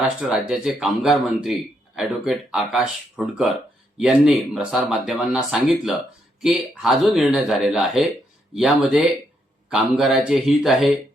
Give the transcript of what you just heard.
महाराष्ट्र राज्याचे कामगार मंत्री ॲडव्होकेट आकाश फुंडकर यांनी प्रसारमाध्यमांना सांगितलं की हा जो निर्णय झालेला आहे यामध्ये कामगाराचे हित आहे.